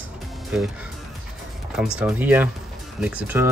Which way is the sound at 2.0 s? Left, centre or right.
Centre.